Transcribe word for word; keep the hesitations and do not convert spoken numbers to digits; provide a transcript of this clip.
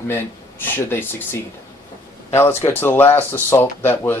Should they succeed. Now let's go to the last assault that was.